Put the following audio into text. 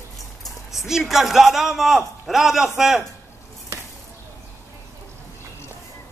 S ním každá dáma ráda se.